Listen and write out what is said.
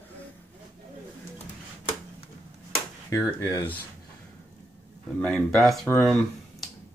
Here is the main bathroom.